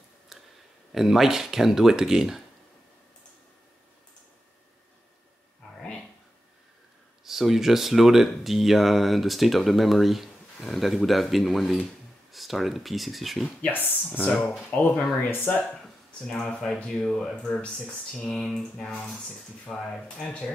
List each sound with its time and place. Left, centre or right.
0.3 s a sound: centre
0.9 s speech: centre
5.8 s a sound: centre
7.2 s speech: centre
13.6 s speech: left
16.4 s speech: centre